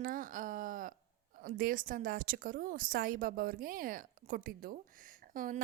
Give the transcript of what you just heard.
ದೇವಸ್ಥಾನದ ಅರ್ಚಕರು ಸಾಯಿಬಾಬಾ ಅವ್ರಿಗೆ ಕೊಟ್ಟಿದ್ದು.